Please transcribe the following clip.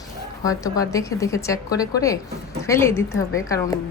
হয়তো বা দেখে দেখে চেক করে করে ফেলেই দিতে হবে, কারণ।